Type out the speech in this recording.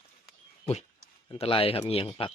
อุ้ย อันตรายครับ เงี่ยงปัก